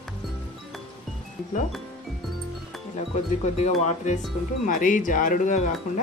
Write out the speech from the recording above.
ఇంట్లో ఇలా కొద్ది కొద్దిగా వాటర్ వేసుకుంటూ మరీ జారుడుగా కాకుండా.